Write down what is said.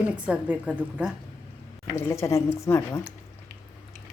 Mix ಆಗಬೇಕು ಅದು ಕೂಡ. ಅದರೆಲ್ಲ ಚೆನ್ನಾಗಿ ಮಿಕ್ಸ್ ಮಾಡುವ.